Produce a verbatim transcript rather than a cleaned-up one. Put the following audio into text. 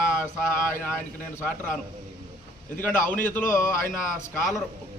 ఆయన ఆయనకి నేను సాటి రాను. ఎందుకంటే అవినీతిలో ఆయన స్కాలర్.